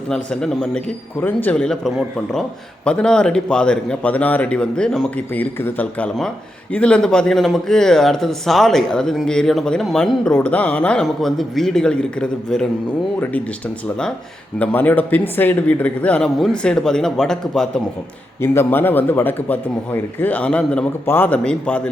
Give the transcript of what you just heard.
4 send நம்ம இன்றைக்கி குறைஞ்ச விலையில் ப்ரொமோட் பண்ணுறோம். 16 அடி பாதை இருக்குங்க. 16 அடி வந்து நமக்கு இப்போ இருக்குது தற்காலமாக. இதுலேருந்து பார்த்தீங்கன்னா நமக்கு அடுத்தது சாலை, அதாவது இங்கே ஏரியாவில் பார்த்தீங்கன்னா மண் ரோடு தான். ஆனால் நமக்கு வந்து வீடுகள் இருக்கிறது வெறும் 100 அடி டிஸ்டன்ஸில் தான். இந்த மனையோட பின் சைடு வீடு இருக்குது. ஆனால் முன் சைடு பார்த்தீங்கன்னா வடக்கு பார்த்த முகம். இந்த மனை வந்து வடக்கு பார்த்த முகம் இருக்குது. ஆனால் இந்த நமக்கு பாதை, மெயின் பாதை.